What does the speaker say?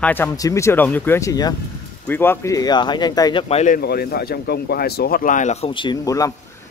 290 triệu đồng như quý anh chị nhé. Quý cô bác quý chị hãy nhanh tay nhấc máy lên và gọi điện thoại cho em Công qua hai số hotline là 0945.